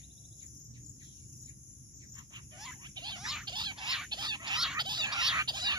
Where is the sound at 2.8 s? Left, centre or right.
Centre.